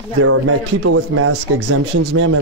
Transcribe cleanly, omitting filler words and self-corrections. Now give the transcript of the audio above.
There are people with mask exemptions, ma'am, and